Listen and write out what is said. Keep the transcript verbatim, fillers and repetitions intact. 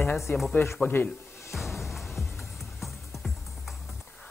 हैं सीएम भूपेश बघेल।